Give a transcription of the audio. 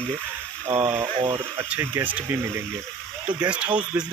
और अच्छे गेस्ट भी मिलेंगे। तो guest house business.